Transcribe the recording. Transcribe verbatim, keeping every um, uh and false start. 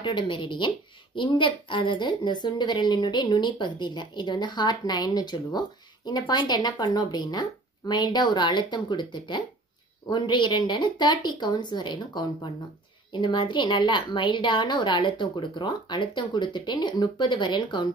ஹார்ட்டோட meridian இந்த, அதாவது இந்த சுண்டு விரலினுடைய நுனி பகுதியில் இது வந்து ஹார்ட் நைன்னு சொல்லுவோம். இந்த பாயிண்ட் என்ன பண்ணோம் அப்படின்னா மைல்டாக ஒரு அழுத்தம் கொடுத்துட்டு ஒன்று இரண்டுன்னு தேர்ட்டி கவுண்ட்ஸ் வரையிலும் கவுண்ட் பண்ணோம். இந்த மாதிரி நல்லா மைல்டான ஒரு அழுத்தம் கொடுக்குறோம். அழுத்தம் கொடுத்துட்டு முப்பது வரையிலும் கவுண்ட்.